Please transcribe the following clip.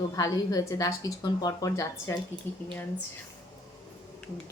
তো ভালোই হয়েছে, দাস কিছুক্ষণ পর পর যাচ্ছে আর কি কি কিনে আনছে।